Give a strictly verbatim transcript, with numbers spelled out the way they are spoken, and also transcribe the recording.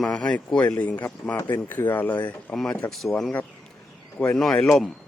มาให้กล้วยลิงครับ มาเป็นเครือเลย เอามาจากสวนครับ กล้วยน้อยล่ม